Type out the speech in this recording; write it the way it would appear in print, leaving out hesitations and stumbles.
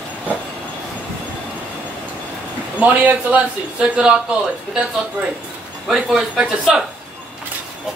Good morning, Your Excellency. Sacred Heart College, Cadets on parade. Ready for inspection, sir.